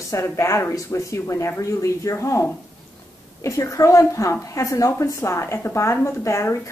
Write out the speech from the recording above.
Set of batteries with you whenever you leave your home. If your Kirlin pump has an open slot at the bottom of the battery